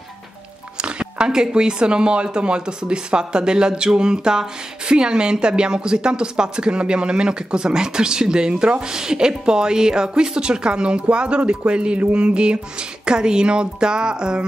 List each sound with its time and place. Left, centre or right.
0.7 s speech: centre